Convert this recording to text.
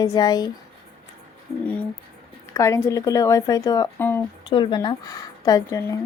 যাই। কারেন্ট চলে গেলে ওয়াইফাই তো চলবে না, তার জন্যে।